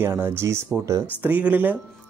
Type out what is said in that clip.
ആണ് G spot. സ്ത്രീകളിൽ.